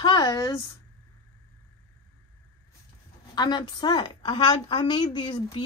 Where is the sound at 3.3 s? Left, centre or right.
Centre.